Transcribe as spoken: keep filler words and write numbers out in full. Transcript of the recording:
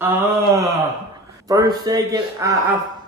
Ah, uh, first second, I, I.